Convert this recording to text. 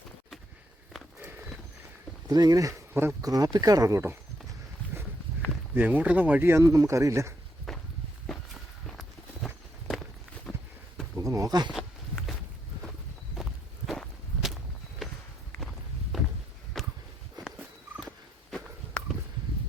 ഇതിലിങ്ങനെ കുറേ കാപ്പിക്കാടാണ് കേട്ടോ. ഇത് എങ്ങോട്ടുള്ള വഴിയാണെന്ന് നമുക്കറിയില്ല. നമുക്ക് നോക്കാം.